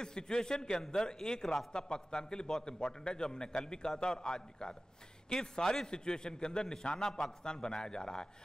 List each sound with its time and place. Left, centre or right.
0.0 s a man's voice: left